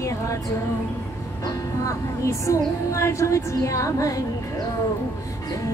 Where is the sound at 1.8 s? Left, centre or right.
Left.